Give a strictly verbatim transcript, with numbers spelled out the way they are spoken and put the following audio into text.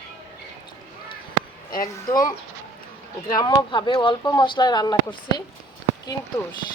একদম গ্রাম্যভাবে অল্প মশলায় রান্না করছি, কিন্তু।